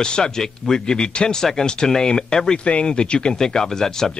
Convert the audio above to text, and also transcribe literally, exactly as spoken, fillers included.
A subject, we give you ten seconds to name everything that you can think of as that subject.